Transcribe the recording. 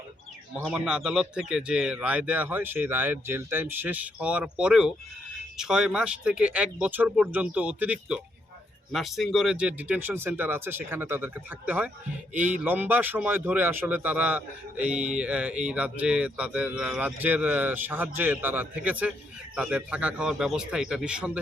মহামান্য আদালত থেকে যে রায় দেওয়া হয়, সেই রায়ের জেল টাইম শেষ হওয়ার পরেও 6 মাস থেকে 1 বছর পর্যন্ত অতিরিক্ত নার্সিংগড়ে যে ডিটেনশন সেন্টার আছে সেখানে তাদেরকে থাকতে হয়। এই লম্বা সময় ধরে আসলে তারা এই রাজ্যে তাদের রাজ্যের সাহায্যে তারা থেকেছে। তাদের থাকা খাওয়ার ব্যবস্থা এটা নিঃসন্দেহে।